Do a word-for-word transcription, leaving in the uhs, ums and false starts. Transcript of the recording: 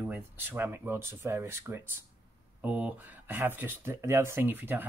With ceramic rods of various grits. Or I have just the, the other thing, if you don't have